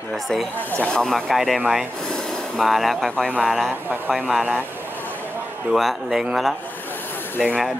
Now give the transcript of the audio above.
ดูสิจะเข้ามาใกล้ได้ไหม มาแล้วค่อยๆมาแล้วค่อยๆมาแล้ว ดูฮะเล็งมาแล้ว เล็งแล้ว